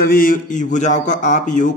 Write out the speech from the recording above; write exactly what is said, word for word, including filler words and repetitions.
सभी भुजाओं का आप योग।